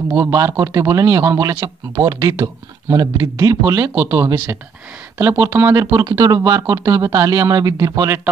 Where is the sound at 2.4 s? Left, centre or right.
Right.